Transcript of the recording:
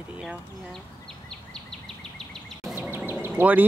Video, yeah. What do